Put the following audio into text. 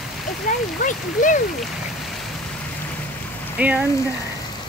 It's very white and blue. And